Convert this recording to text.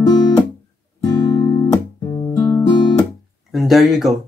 And there you go.